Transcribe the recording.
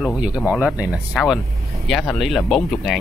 Luôn. Ví dụ cái mỏ lết này nè 6 inch, giá thanh lý là 40.000.